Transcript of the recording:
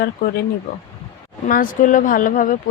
করে নিব। মাছগুলো ভালোভাবে।